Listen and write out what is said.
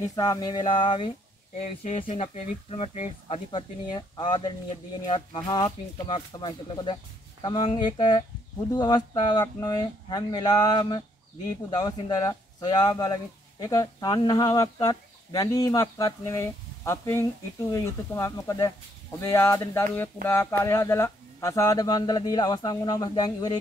නිසා මේ වෙලාවේ ඒ විශේෂයෙන් අපේ වික්‍රම ට්‍රේඩ්ස් අධිපතිනිය ආදරණීය දියණියත් මහා පින්කමක් තමයි සිදු කළේ. මොකද තමන් ඒක හුදු අවස්ථාවක් නොවේ, හැම වෙලාවම දීපු දවස් ඉඳලා සොයා බලමින් ඒක තණ්හාවක්වත් බැඳීමක්වත් නෙවෙයි, අපෙන් ඉටු විය යුතුකමක්. මොකද ඔබේ ආදරණීය දරුවෙක් කුඩා කාලේ හදලා කසාද බන්දලා දීලා අවසන් වුණාම දැන් ඉවරයි.